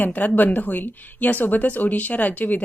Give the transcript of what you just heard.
यंत्रात बंद होईल. यासोबतच ओडिशा राज्य.